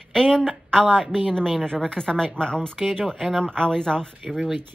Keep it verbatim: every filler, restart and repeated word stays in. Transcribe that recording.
And I like being the manager because I make my own schedule and I'm always off every weekend.